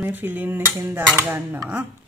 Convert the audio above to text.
මේ ෆිලින් එකෙන් දාගන්නවා.